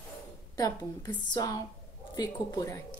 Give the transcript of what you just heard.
Tá bom, pessoal, fico por aqui.